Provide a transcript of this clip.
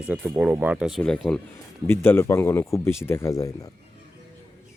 এত বড় মাঠ আসলে এখন বিদ্যালয় প্রাঙ্গণে খুব বেশি দেখা যায় না।